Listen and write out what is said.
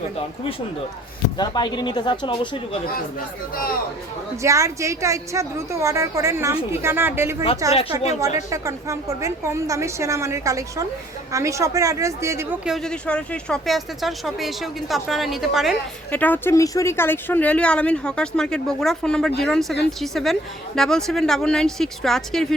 খুবই সুন্দর। যারা পাইকারি নিতে চাচ্ছেন অবশ্যই যোগাযোগ করবেন। যার যেইটা ইচ্ছা দ্রুত অর্ডার করেন, নাম, ঠিকানা আর ডেলিভারি চার্জ পাঠিয়ে অর্ডারটা কনফার্ম করবেন। কম দামে সেরা মানের কালেকশন। আমি শপের অ্যাড্রেস দিয়ে দিব, কেউ যদি সরাসরি শপে আসতে চান শপে এসেও কিন্তু আপনারা নিতে পারেন। এটা হচ্ছে মিশরি collection, railway Alamin hawkers market, Bogura. Phone number 01737779962। আজকের।